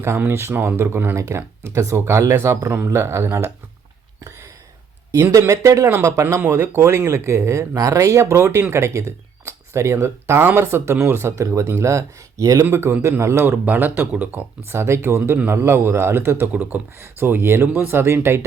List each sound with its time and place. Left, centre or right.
0.3 s speech: right
5.5 s speech: right
5.9 s speech: right
13.7 s speech: right
14.6 s speech: right